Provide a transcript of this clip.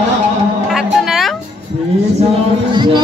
হাত তো নাড়াও।